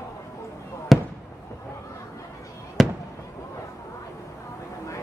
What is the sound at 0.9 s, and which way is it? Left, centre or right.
Fireworks, centre.